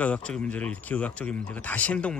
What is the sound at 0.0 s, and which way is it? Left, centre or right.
Speech, centre.